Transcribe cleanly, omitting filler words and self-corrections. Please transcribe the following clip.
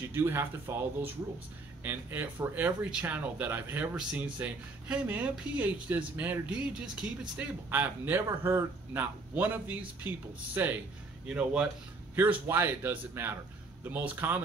You do have to follow those rules. And for every channel that I've ever seen saying, hey man, pH doesn't matter, dude, just keep it stable. I have never heard not one of these people say, you know what, here's why it doesn't matter. The most common